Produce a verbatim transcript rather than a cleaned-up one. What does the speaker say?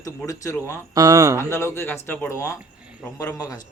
முடிச்சிருவோம். ஆ. அந்த அளவுக்கு கஷ்டப்படுவோம். ரொம்ப ரொம்ப கஷ்டம்.